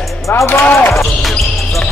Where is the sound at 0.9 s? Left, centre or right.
Centre.